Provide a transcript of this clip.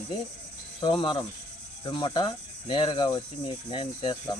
సోమవారం పిమ్మట నేరుగా వచ్చి మీకు న్యాయం చేస్తాం.